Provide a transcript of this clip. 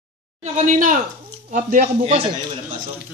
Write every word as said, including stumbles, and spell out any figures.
Kanina, update ako bukas eh. Kayo, walang pasok.